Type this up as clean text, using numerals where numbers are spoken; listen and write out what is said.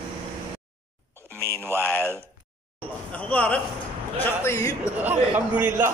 Meanwhile. أخبارك؟ شخ طيب؟ الحمد لله.